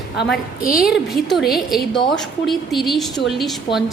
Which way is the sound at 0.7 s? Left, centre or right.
Centre.